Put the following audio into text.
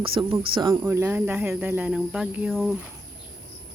Bugso-bugso ang ulan dahil dala ng bagyong.